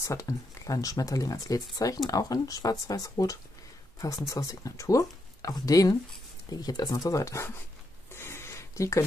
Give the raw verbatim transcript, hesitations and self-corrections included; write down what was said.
Hat einen kleinen Schmetterling als Lesezeichen, auch in Schwarz-Weiß-Rot, passend zur Signatur. Auch den lege ich jetzt erstmal zur Seite. Die können